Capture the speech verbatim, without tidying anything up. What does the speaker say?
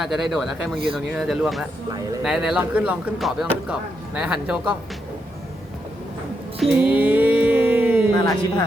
น่าจะได้โดดแล้วแค่มึงยืนตรงนี้ก็น่าจะล่วงแล้ว ไหลเลย ไหนไหนลองขึ้นลองขึ้นกรอบลองขึ้นกรอบไหนหันโชว์กล้อง นี่ น่ารักชิบหาย